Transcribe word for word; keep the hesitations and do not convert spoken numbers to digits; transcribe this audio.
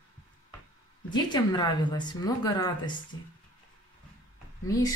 Детям нравилось, много радости. Мише.